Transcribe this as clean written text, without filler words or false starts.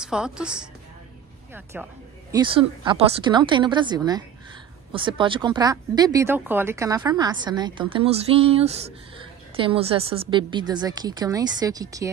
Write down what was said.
Fotos. Aqui, ó. Isso aposto que não tem no Brasil, né? Você pode comprar bebida alcoólica na farmácia, né? Então temos vinhos, temos essas bebidas aqui que eu nem sei o que que é.